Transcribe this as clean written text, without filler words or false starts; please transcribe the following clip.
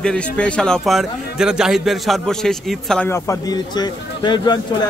Special offer, যেটা জাহিদ ভাইয়ের সর্বশেষ ঈদ সালামি অফার দিয়ে দিচ্ছে। তো এভরিওয়ান চলে।